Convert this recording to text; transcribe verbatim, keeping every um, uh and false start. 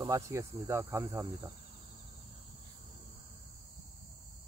마치겠습니다. 감사합니다.